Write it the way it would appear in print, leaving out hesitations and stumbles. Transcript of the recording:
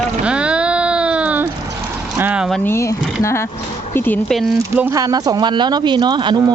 วันนี้นะคะพี่ถินเป็นโรงทานมา2 วันแล้วเนาะพี่เนาะอนุโม